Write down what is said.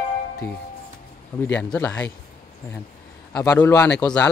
Thì âm ly đèn rất là hay. Và đôi loa này có giá.